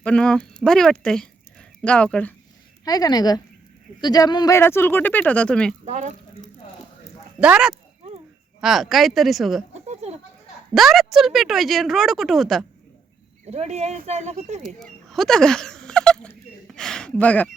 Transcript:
पण भारी वाटतंय गावाकडं, आहे का नाही ग? तुझ्या मुंबईला चूल कुठे पेटवता तुम्ही? दारात. हा, काहीतरी सगळं दारात चूल पेटवायची. आणि रोड कुठं होता? रोड यायला जायला होतं की. होता का? बघा.